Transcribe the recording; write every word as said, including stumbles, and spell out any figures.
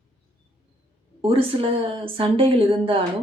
ஒரு சில சண்டைகள் இருந்தாலும்.